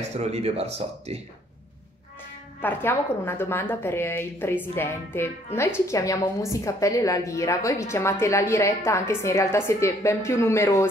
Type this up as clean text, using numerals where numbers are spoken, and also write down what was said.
Maestro Livio Barsotti. Partiamo con una domanda per il presidente. Noi ci chiamiamo Musica Pelle la Lira, voi vi chiamate La Liretta anche se in realtà siete ben più numerosi.